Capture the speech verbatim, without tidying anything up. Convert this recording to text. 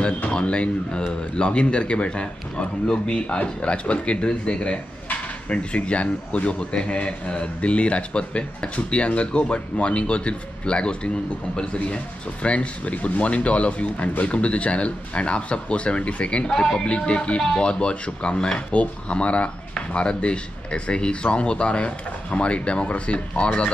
Online log in करके बैठा है और हम लोग भी आज राजपथ के ड्रिल्स देख रहे हैं। छब्बीस जैन को जो होते हैं दिल्ली राजपथ पे। छुट्टी है अंगद को, बट मॉर्निंग को सिर्फ फ्लैग होस्टिंग उनको कंपलसरी है। So friends, very good morning to all of you and welcome to the channel. And आप सबको seventy second Republic day की बहुत बहुत शुभकामनाएं। होप हमारा भारत देश ऐसे ही स्ट्रांग होता रहे, हमारी डेमोक्रेसी और ज़्यादा।